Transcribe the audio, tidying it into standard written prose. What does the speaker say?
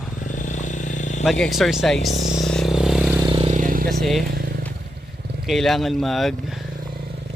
Mag-exercise. Yan kasi kailangan mag